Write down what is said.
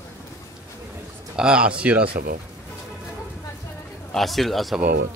عصير قصب اهو، عصير القصب اهوت.